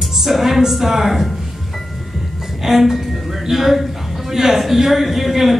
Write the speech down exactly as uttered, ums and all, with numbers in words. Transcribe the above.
So I'm a star. And you're, yeah, you're, you're gonna.